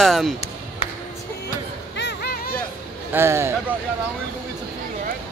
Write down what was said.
Yeah, bro, I'm gonna go get some food, all right?